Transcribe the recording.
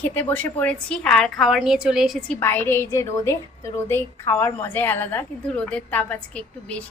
খেতে বসে পড়েছি আর খাবার নিয়ে চলে এসেছি বাইরে, এই যে রোদে। তো রোদে খাওয়ার মজাই আলাদা, কিন্তু রোদের তাপ আজকে একটু বেশি।